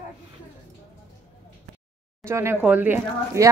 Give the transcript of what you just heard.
बच्चों ने खोल दिया। ये।